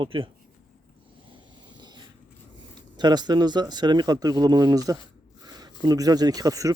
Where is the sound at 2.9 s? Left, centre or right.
Centre.